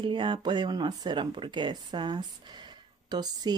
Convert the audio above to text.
Puede uno hacer hamburguesas, tocino.